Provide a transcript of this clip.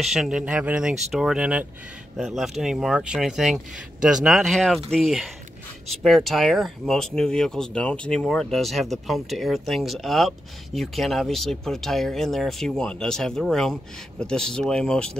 Didn't have anything stored in it that left any marks or anything. Does not have the spare tire. Most new vehicles don't anymore. It does have the pump to air things up. You can obviously put a tire in there if you want. It does have the room, but this is the way most of